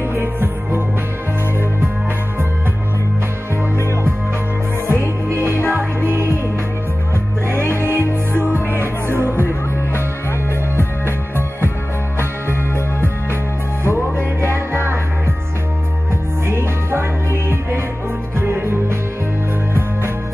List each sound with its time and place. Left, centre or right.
0.1 s music: right
4.8 s music: right
7.4 s music: right
13.8 s music: right
16.4 s music: right